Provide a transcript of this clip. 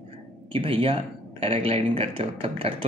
कि भैया पैराग्लाइडिंग करते वक्त अब डर तो।